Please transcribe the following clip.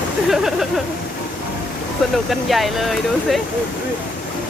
สนุกกันใหญ่เลยดูสิ